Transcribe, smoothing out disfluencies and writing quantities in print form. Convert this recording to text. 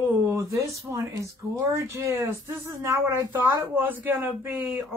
Oh, this one is gorgeous. This is not what I thought it was going to be.